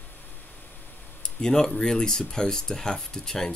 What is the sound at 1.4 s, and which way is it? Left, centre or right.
Speech, centre.